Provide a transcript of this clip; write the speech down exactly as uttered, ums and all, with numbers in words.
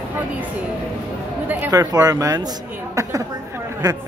How do you say? With the effort Performance. That they put in, with their performance.